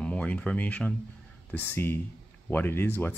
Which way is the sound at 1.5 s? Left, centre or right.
Left.